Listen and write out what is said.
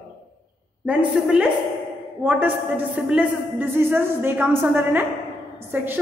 Then syphilis. What is that? Syphilis diseases, they comes under in a sexual.